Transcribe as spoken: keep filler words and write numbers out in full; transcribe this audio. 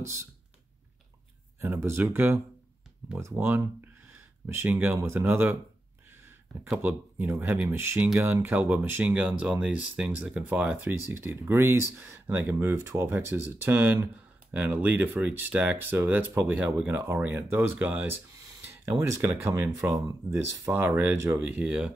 And a bazooka with one, machine gun with another, a couple of, you know, heavy machine gun, caliber machine guns on these things that can fire three sixty degrees, and they can move twelve hexes a turn, and a leader for each stack. So that's probably how we're gonna orient those guys. And we're just gonna come in from this far edge over here.